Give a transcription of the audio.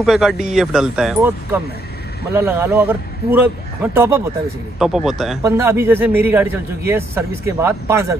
रुपए का DEF डलता है? बहुत कम है, मतलब लगा लो अगर पूरा हमें टॉपअप होता है basically. Top up होता है। 15, अभी जैसे मेरी गाड़ी चल चुकी है सर्विस के बाद 5000।